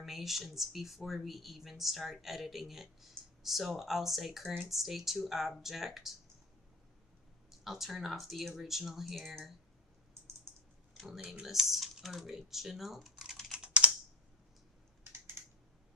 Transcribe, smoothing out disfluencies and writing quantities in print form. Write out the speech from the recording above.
Before we even start editing it. So I'll say current state to object. I'll turn off the original hair. I'll name this original.